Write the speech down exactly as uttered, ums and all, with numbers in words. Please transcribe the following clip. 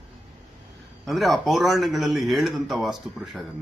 ಅಂದ್ರೆ ಆ ಪೌರಾಣಗಳಲ್ಲಿ ಹೇಳಿದಂತ ವಾಸ್ತುಪುರುಷ ಇದನ್ನು.